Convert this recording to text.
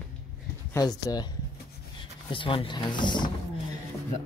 This one has the